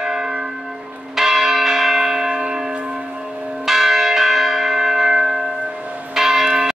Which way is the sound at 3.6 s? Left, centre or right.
Centre.